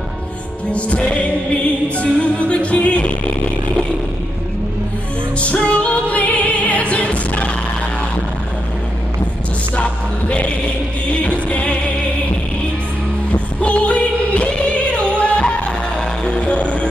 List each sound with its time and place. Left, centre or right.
0.7 s music: left
5.4 s music: left
9.8 s music: left
13.3 s music: left